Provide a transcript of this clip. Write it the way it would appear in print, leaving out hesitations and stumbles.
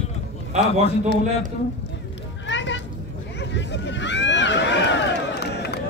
Ha, boshini to'g'rilayaptimi?